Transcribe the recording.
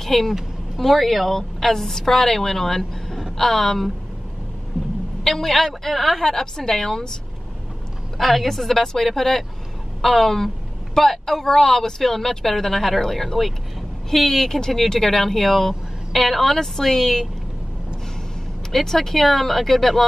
Became more ill as Friday went on. And I had ups and downs, I guess is the best way to put it. But overall, I was feeling much better than I had earlier in the week. He continued to go downhill, and honestly, it took him a good bit longer.